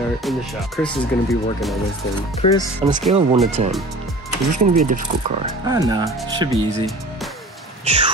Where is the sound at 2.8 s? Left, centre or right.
Centre.